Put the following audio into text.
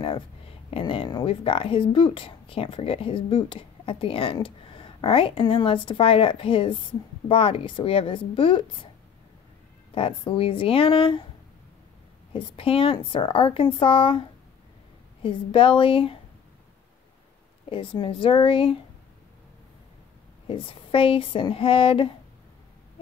Of. And then we've got his boot. Can't forget his boot at the end. All right, and then let's divide up his body. So we have his boots, that's Louisiana. His pants are Arkansas. His belly is Missouri. His face and head